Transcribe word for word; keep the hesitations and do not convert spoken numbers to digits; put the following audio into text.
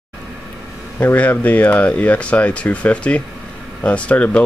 Here we have the uh, E X I two fifty. Uh, started building.